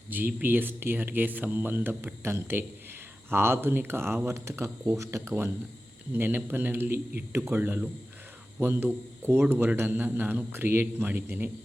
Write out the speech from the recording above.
GPSTRಗೆ ಸಂಬಂಧಪಟ್ಟಂತೆ ಆಧುನಿಕ ಆವರ್ತಕ ಕೋಷ್ಟಕವನ್ನು ನೆನಪಿನಲ್ಲಿ ಇಟ್ಟುಕೊಳ್ಳಲು ಒಂದು ಕೋಡ್ ವರ್ಡನ್ನು ನಾನು ಕ್ರಿಯೇಟ್ ಮಾಡಿದ್ದೇನೆ.